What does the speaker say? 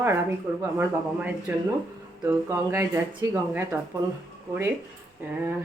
আর আমি করব আমার বাবা মায়ের জন্য। তো গঙ্গায় যাচ্ছি, গঙ্গায় তর্পণ করে।